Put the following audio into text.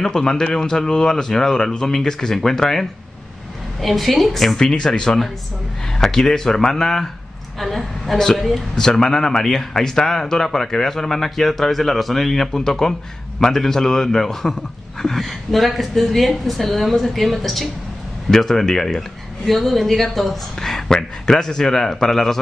Pues mándele un saludo a la señora Doraluz Domínguez, que se encuentra en Phoenix. En Phoenix, Arizona. Aquí de su hermana Ana María. Su hermana Ana María. Ahí está, Dora, para que vea a su hermana aquí a través de larazonenlinea.com. Mándele un saludo de nuevo. Dora, que estés bien. Te saludamos aquí en Matachic. Dios te bendiga, dígale. Dios los bendiga a todos. Bueno, gracias, señora. Para La Razón.